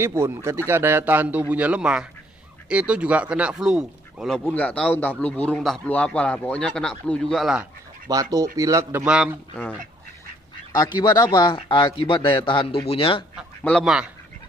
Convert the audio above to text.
Ini pun ketika daya tahan tubuhnya lemah, itu juga kena flu. Walaupun nggak tahu entah flu burung, entah flu apalah, pokoknya kena flu juga lah. Batuk, pilek, demam. Nah. Akibat apa? Akibat daya tahan tubuhnya melemah.